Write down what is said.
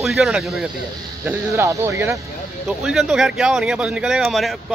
उलझन होना शुरू हो जाती है जैसे जैसे रात हो रही है ना, तो उलझन तो खैर क्या होनी है, बस निकलेगा हमारे।